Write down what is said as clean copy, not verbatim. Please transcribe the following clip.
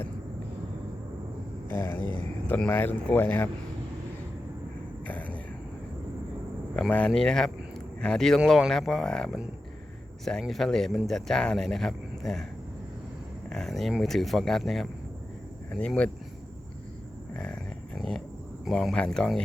นี่ต้นไม้ต้นกล้วยนะครับ เนี่ย ประมาณนี้นะครับ หาที่โล่งๆนะครับ เพราะว่ามัน แสงอินฟราเรดมันจะจ้าหน่อยนะครับ นี่มือถือโฟกัสนะครับ อันนี้มืด อันนี้มองผ่านกล้อง